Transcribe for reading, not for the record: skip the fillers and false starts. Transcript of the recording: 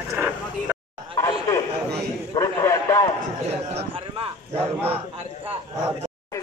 వృద్ధ్యర్థం. ధర్మ అర్థ.